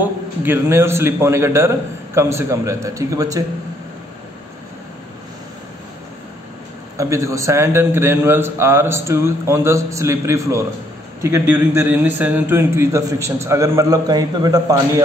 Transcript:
गिरने और स्लिप होने का डर कम से कम रहता है, ठीक है बच्चे। अभी देखो, sand and granules are strewn on the slippery floor, ठीक है, during the rainy season to increase the frictions. अगर मतलब कहीं पे बेटा पानी।